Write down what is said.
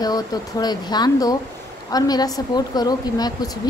हो तो थोड़े ध्यान दो और मेरा सपोर्ट करो कि मैं कुछ भी।